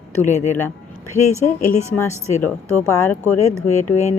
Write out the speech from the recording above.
তুলে দিলাম। ফ্রিজে ইলিশ মাছ ছিল, তো বার করে ধুয়ে টুয়ে।